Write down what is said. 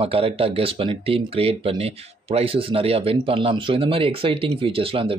கரெக்டாக கெஸ் பண்ணி team create பண்ணி ப்ரைஸஸ் நிறையா வின் பண்ணலாம். ஸோ இந்த மாதிரி எக்ஸைட்டிங் ஃபீச்சர்ஸ்லாம் அந்த